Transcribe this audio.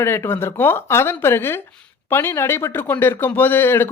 Date வந்திருக்கும். அதன் பிறகு பணி நடைபெற்று கொண்டிருக்கும் போது.